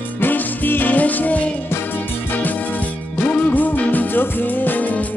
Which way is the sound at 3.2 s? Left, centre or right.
Left.